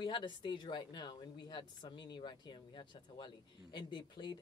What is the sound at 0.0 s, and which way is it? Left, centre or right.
Speech, centre.